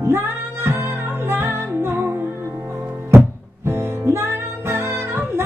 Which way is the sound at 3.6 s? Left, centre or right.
Right.